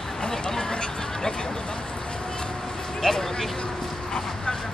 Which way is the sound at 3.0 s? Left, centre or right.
Centre.